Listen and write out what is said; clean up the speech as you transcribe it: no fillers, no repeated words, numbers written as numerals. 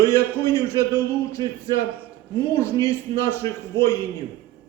До якої вже долучиться мужність наших воїнів.